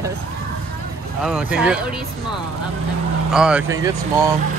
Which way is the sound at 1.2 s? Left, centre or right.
Centre.